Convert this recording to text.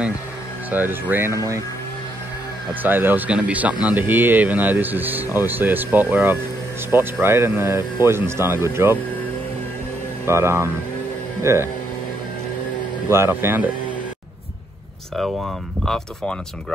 So just randomly, I'd say there was going to be something under here, even though this is obviously a spot where I've spot sprayed and the poison's done a good job. But yeah, I'm glad I found it. So after finding some